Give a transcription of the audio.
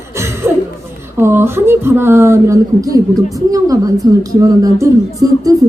하늘바람이라는 곡이 모든 풍년과 만성을 기원한다는 뜻으로.